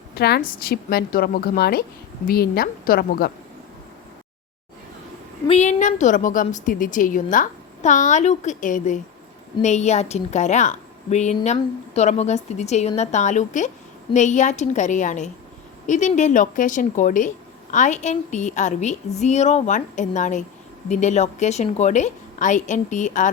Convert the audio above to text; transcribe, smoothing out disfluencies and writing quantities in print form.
Transhipment തുറമുഖമാണ് വിഴിഞ്ഞം തുറമുഖം. വിഴിഞ്ഞം തുറമുഖം സ്ഥിതി ചെയ്യുന്ന താലൂക്ക് ഏത്? നെയ്യാറ്റിൻകര. വിഴിഞ്ഞം തുറമുഖം സ്ഥിതി ചെയ്യുന്ന താലൂക്ക് നെയ്യാറ്റിൻകരയാണ്. ഇതിന്റെ location code INTRV01 എന്നാണ്. ഇതിന്റെ ലൊക്കേഷൻ കോഡ് INTRV.